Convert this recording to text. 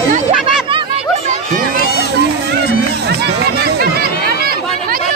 Maju.